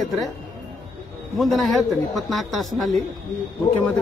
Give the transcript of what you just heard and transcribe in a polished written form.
ಇದ್ರೆ ಮುಂದೆ ನಾ ಹೇಳ್ತೇನೆ, 24 ತಾಸಿನಲ್ಲಿ ಮುಖ್ಯಮಂತ್ರಿ.